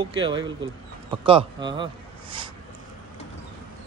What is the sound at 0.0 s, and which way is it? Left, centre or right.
A man's voice, centre.